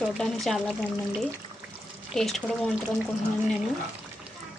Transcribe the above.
చూడడానికి చాలా బాగుందండి, టేస్ట్ కూడా బాగుంటుంది అనుకుంటున్నాను నేను.